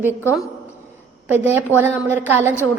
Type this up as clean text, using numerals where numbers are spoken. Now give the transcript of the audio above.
ലഭിക്കും. അപ്പോൾ ഇതേപോലെ നമ്മളൊരു കലം ചൂട്.